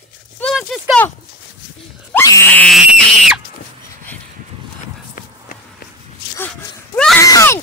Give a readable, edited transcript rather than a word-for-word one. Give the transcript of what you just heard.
But let's just go. Run!